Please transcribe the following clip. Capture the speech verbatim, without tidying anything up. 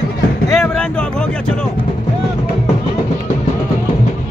ए अब रहने दो, अब हो गया, चलो।